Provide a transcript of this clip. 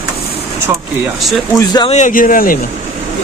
Choki yaxshi. O'zizdami yo generalniymi?